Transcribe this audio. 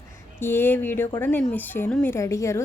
ఏ video కూడా నేను miss చేయను. మీరు అడిగారు.